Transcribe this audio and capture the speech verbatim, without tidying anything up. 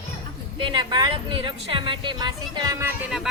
તેના બાળકની રક્ષા માટે મા શીતળામાં તેના.